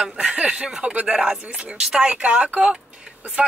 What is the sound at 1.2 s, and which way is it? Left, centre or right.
Speech, centre.